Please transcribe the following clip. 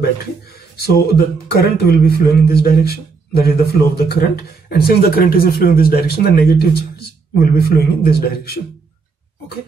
Battery. So the current will be flowing in this direction, that is the flow of the current, and since the current is flowing in this direction, the negative charge will be flowing in this direction. Okay.